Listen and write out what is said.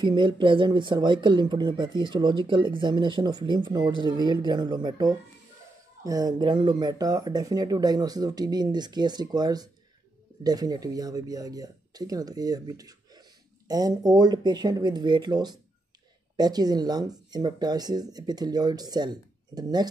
Female present with cervical lymphadenopathy. Histological examination of lymph nodes revealed granulomata. A definitive diagnosis of TB in this case requires definitive, यहाँ पे भी आ गया, ठीक है ना, तो AFB tissue. An old patient with weight loss, patches in lungs, hemoptysis, epithelioid cell. The next